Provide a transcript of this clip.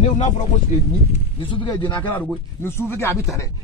N'a fɔra ko nin sufikɛ jɛnɛyakɛla don koyi, nin sufikɛ a bɛ ta dɛ.